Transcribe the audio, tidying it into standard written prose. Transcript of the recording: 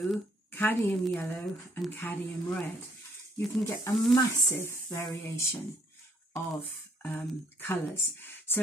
cadmium yellow and cadmium red. You can get a massive variation of colours. So